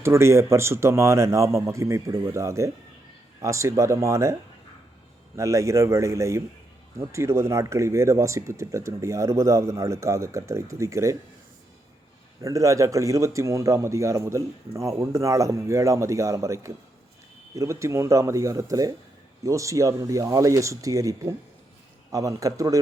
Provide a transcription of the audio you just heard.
கர்த்தருடைய பரிசுத்தமான நாம மகிமைப்படுவதாக. ஆசீர்வாதமான நல்ல இரவு வேளையிலேயும் 120 நாட்களில் வேத வாசிப்பு திட்டத்தினுடைய 60வது நாளுக்காக கர்த்தரை துதிக்கிறேன். 2 ராஜாக்கள் 23ஆம் அதிகாரம் முதல் 1 நாளாகமம் 7ஆம் அதிகாரம் வரைக்கும். 23ஆம் அதிகாரத்திலே யோசியாவினுடைய ஆலய சுத்திகரிப்பும் அவன் கர்த்தருடைய